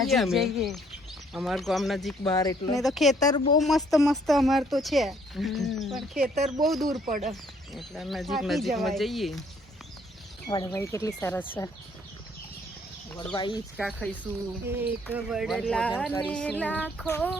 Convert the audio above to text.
અમે. જઈએ. અમાર ગામ નજીક બહાર એટલે. નહીં તો ખેતર બહુ મસ્ત મસ્ત અમાર તો છે, પણ ખેતર બહુ દૂર પડે. એટલે નજીક નજીકમાં થાકી જવાય. જઈએ. વડવાઈ કેટલી સરસ છે. વડવા હિંચકા ખાઈશું. એક વડલા ને લાખો.